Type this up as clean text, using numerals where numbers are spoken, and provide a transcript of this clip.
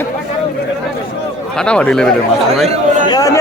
ফাটাফাটি লেভেলের মাছ রে ভাই।